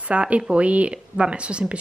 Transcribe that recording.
E poi va messo semplicemente.